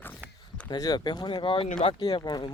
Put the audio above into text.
હજી તો ભેહોને પાવાનું બાકી છે, પણ.